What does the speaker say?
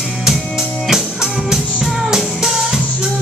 I wish I was special.